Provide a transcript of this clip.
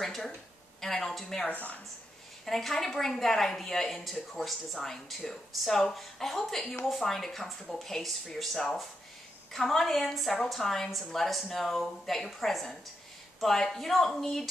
Sprinter and I don't do marathons. And I kind of bring that idea into course design too. So I hope that you will find a comfortable pace for yourself. Come on in several times and let us know that you're present, but you don't need